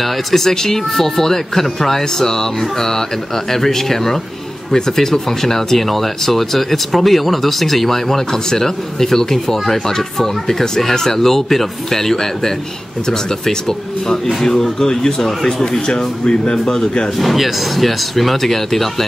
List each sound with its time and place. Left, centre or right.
0.0 s speech: centre
15.9 s speech: left
17.2 s speech: centre